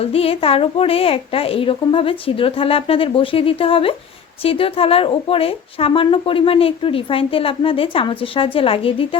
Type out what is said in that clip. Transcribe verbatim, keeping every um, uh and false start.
দিয়ে তার উপরে একটা এইরকমভাবে ছিদ্র থালা আপনাদের বসিয়ে দিতে হবে। ছিদ্র থালার ওপরে সামান্য পরিমাণে একটু রিফাইন তেল আপনাদের চামচের সাহায্যে লাগিয়ে দিতে।